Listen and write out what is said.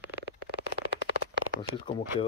Así es como quedó.